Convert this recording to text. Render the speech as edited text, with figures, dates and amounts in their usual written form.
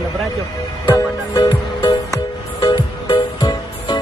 Братьев.